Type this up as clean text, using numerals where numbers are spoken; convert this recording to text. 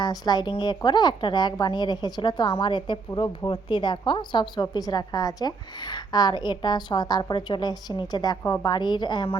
Sliding এ করে একটা rack বানিয়ে রেখেছিল। তো আমার এতে পুরো ভর্তি দেখো সব শোপিস রাখা আছে। আর এটা তারপরে চলে এসেছি নিচে, দেখো বাড়ির।